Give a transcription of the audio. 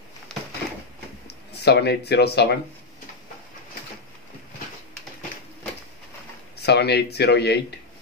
7807, 7808.